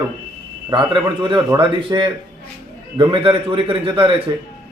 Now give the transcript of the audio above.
રાત્રે પણ ચોરી, ધોળા દિવસે ગમે ત્યારે ચોરી કરીને જતા રહે છે.